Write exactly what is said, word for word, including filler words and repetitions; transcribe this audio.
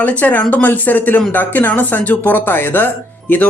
കളിച്ച രണ്ട് മത്സരത്തിലും ഡക്കിനാണ് സഞ്ജു പുറത്തായത്. ഇതോ.